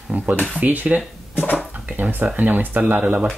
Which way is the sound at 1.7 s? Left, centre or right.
Right.